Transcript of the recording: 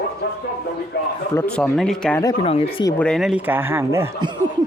รถซ่อมนาฬิกาเด้อพี่น้อง FC ผู้ใดนาฬิกาฮ้างเด้อ